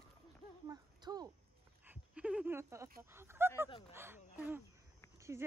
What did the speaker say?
Ma, thu. Khije.